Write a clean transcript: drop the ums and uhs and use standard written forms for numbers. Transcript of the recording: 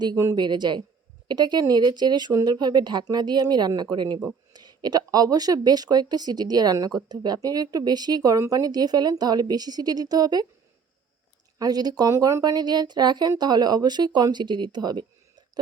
দ্বিগুণ বেড়ে যায়। এটাকে নেড়ে চেড়ে সুন্দরভাবে ঢাকনা দিয়ে আমি রান্না করে নেব। এটা অবশ্যই বেশ কয়েকটা সিটি দিয়ে রান্না করতে হবে। আপনি যদি একটু বেশি গরম পানি দিয়ে ফেলেন তাহলে বেশি সিটি দিতে হবে, আর যদি কম গরম পানি দিয়ে রাখেন তাহলে অবশ্যই কম সিটি দিতে হবে। তো।